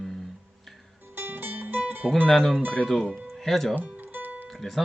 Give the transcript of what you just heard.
복음 나눔 그래도 해야죠. 그래서.